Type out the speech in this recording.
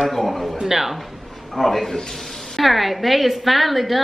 Ain't going nowhere. No. All that good stuff. All right, Bae is finally done.